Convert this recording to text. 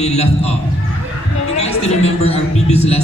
Left off. You guys still remember our previous lesson?